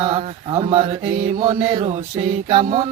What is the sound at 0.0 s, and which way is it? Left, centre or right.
Mantra, centre.